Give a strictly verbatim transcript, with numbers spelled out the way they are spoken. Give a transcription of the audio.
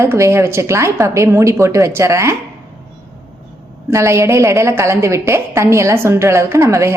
அளவுக்கு வேக வச்சுக்கலாம். இப்போ அப்படியே மூடி போட்டு வச்சிட்றேன். நல்லா இடையில இடையில கலந்து விட்டு தண்ணியெல்லாம் சுண்டுற அளவுக்கு நம்ம வேக.